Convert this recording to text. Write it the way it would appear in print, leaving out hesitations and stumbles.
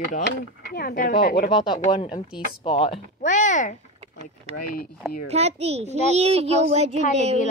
You're done? Yeah, I'm done. What about that one empty spot? Where? Like right here. Kathy, here's your legendary.